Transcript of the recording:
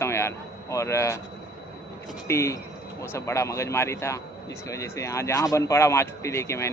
हूँ यार। और छुट्टी वो सब बड़ा मगजमारी था, जिसकी वजह से यहाँ जहाँ बन पड़ा वहाँ छुट्टी लेके मैंने।